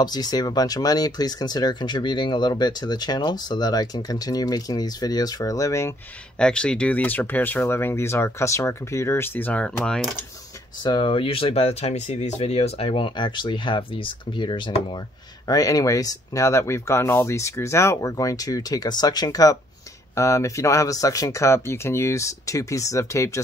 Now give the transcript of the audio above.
Helps you save a bunch of money. Please consider contributing a little bit to the channel so that I can continue making these videos for a living. I actually do these repairs for a living. These are customer computers. These aren't mine. So usually by the time you see these videos, I won't actually have these computers anymore. All right, anyways, now that we've gotten all these screws out, we're going to take a suction cup. If you don't have a suction cup, you can use two pieces of tape just